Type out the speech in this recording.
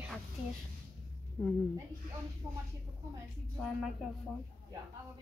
Aktiv. Mein Mikrofon.